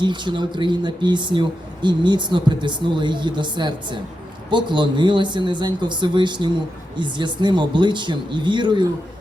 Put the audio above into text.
Дівчина Україна пісню і міцно притиснула її до серця. Поклонилася низенько Всевишньому і з ясним обличчям і вірою.